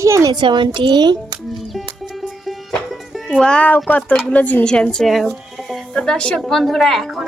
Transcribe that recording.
কি এনেছো aunty? Wow, কতগুলো জিনিস আনছে। তো দর্শক বন্ধুরা, এখন